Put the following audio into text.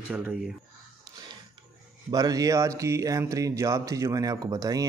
चल रही है। बहरहाल ये आज की अहम तरीन जॉब थी जो मैंने आपको बताई है।